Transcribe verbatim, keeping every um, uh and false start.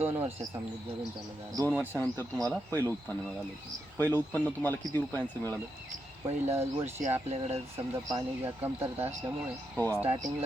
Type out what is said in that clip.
दोन वर्ष समजा धरून चालत. दोन वर्षानंतर तुम्हाला पहिलं उत्पन्न मिळालं. पहिलं उत्पन्न तुम्हाला किती रुपयांचं मिळालं? पहिल्या वर्षी आपल्याकडे समजा पाण्याची कमतरता असल्यामुळे हो. स्टार्टिंगला.